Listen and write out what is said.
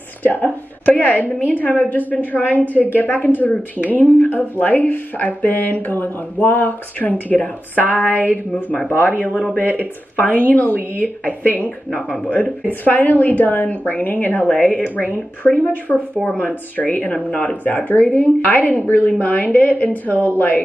stuff. But yeah, in the meantime, I've just been trying to get back into the routine of life. I've been going on walks, trying to get outside, move my body a little bit. It's finally, I think, knock on wood, it's finally done raining in LA. It rained pretty much for 4 months straight, and I'm not exaggerating. I didn't really mind it until like